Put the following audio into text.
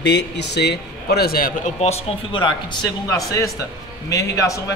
B e C. Por exemplo, eu posso configurar que de segunda a sexta, minha irrigação vai